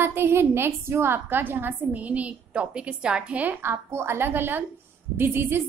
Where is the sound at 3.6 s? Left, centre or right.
Right.